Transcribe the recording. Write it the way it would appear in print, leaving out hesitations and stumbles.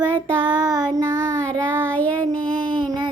దేవతా నారాయణేన.